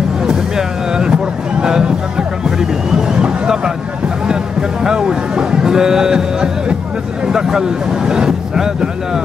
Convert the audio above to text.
جميع الفرق من المملكة المغربية. طبعا إحنا كنحاول ندخل الاسعاد على.